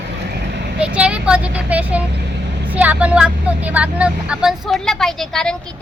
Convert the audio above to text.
HIV positive पेशंटशी आपण वागतो ते वागणं आपण सोडलं पाहिजे, कारण की.